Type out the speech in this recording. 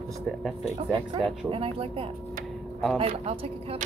That's the exact statute. And I'd like that. I'll take a copy.